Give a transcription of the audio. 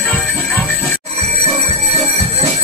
(no speech)